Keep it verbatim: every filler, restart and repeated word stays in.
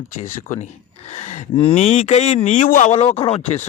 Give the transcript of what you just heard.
చేసుకుని, నీకై నీవు అవలోకనం చేసుకు.